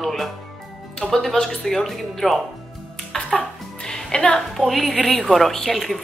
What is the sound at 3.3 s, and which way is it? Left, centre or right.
Music, left.